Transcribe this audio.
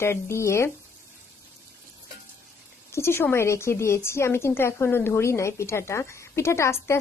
দিয়ে কিছু সময় রেখে দিয়েছি। আমি কিন্তু এখনো ধরি নাই পিঠাটা। পিঠাটা আস্তে